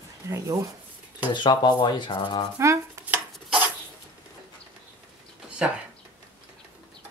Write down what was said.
这点油，这得刷薄薄一层哈。嗯。下来。